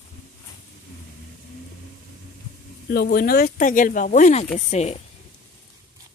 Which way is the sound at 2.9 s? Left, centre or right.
Left.